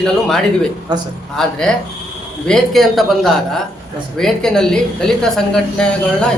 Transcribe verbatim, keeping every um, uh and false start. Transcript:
ಮಾಡಿದ್ವಿ. ಹಾಂ ಸರ್. ಆದರೆ ವೇದಿಕೆ ಅಂತ ಬಂದಾಗ ವೇದಿಕೆನಲ್ಲಿ ದಲಿತ ಸಂಘಟನೆಗಳನ್ನ.